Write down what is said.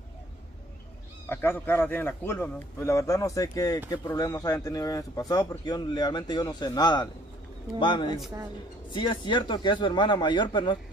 ¿Acaso Carla tiene la culpa? ¿No? Pues la verdad no sé qué problemas hayan tenido en su pasado, porque yo realmente no sé nada. Va, me dijo. Sí es cierto que es su hermana mayor, pero no es